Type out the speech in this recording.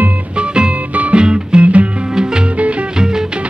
(no speech)